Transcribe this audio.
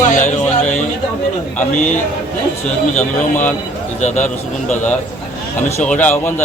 বিসমিল্লাহির রহমানির রহিম। আমি সৈয়দ মিজানুর রহমান, ইজাদার, রসুলগঞ্জ বাজার। আমি সকলে আহ্বান।